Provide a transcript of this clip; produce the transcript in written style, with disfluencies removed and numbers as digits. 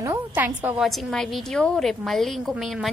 Thanks for watching my video. రేపు మళ్ళీ ఇంకో.